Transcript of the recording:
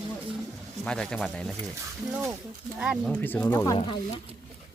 มาจากจังหวัดไหนนะพี่ โลกบ้าน อ๋อพิษณุโลกเหรอ นครไทยเนี่ย